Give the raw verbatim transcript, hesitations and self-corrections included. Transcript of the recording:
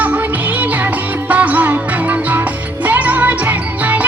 नवी पहाट हा जणू जन्मला.